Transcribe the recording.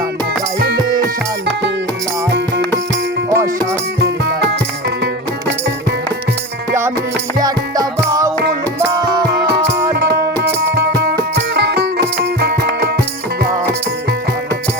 গান গাইলে শান্তি লাগে, অশান্তির নাই। আমি একটা বাউল মানুষ।